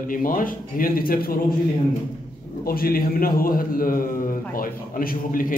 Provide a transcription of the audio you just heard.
L'image هي نديتيكتو l'objet اللي يهمنا. L'objet اللي يهمنا هو هاد ال pipe. أنا نشوفوا بلي كاين.